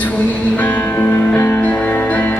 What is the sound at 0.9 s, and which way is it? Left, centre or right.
Music, left.